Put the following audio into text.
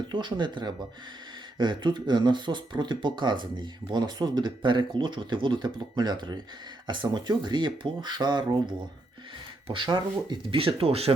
То, що не треба. Тут насос протипоказаний, бо насос буде переколочувати воду в теплоакумуляторі, а самотьок гріє пошарово. Пошарово, і більше того, ще.